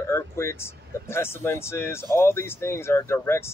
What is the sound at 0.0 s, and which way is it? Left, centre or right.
Speech, centre.